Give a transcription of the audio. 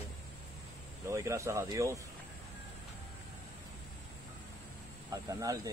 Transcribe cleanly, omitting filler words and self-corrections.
Le doy gracias a Dios, al canal de